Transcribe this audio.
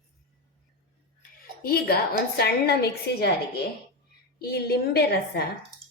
ಈಗ ಒಂದು ಸಣ್ಣ ಮಿಕ್ಸಿ ಜಾರಿಗೆ ಈ ಲಿಂಬೆ ರಸ.